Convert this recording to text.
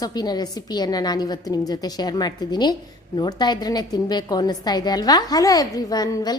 ಸೊಪ್ಪಿನ ರೆಸಿಪಿಯನ್ನು ನಾನಿವತ್ತು ನಿಮ್ಮ ಜೊತೆ ಶೇರ್ ಮಾಡ್ತಿದ್ದೀನಿ. ನೋಡ್ತಾ ಇದ್ರೇ ತಿನ್ನಬೇಕು ಅನ್ನಿಸ್ತಾ ಇದೆ ಅಲ್ವಾ? Hello everyone.